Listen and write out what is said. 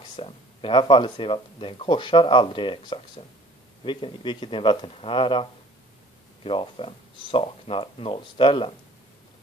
I det här fallet ser vi att den korsar aldrig x-axeln. Vilket innebär att den här grafen saknar nollställen.